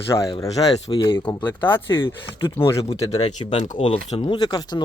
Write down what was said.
Вражає своєю комплектацією. Тут може бути, до речі, Bang Olufsen музика встановлена.